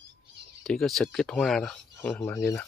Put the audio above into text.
Chỉ có xịt kích hoa thôi. Mà như nè.